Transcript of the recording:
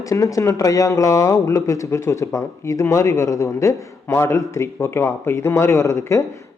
சின்ன சின்ன ட்ரையாங்கிளாக உள்ளே பிரித்து பிரித்து வச்சுருப்பாங்க. இது மாதிரி வர்றது வந்து மாடல் 3. ஓகேவா? அப்போ இது மாதிரி வர்றதுக்கு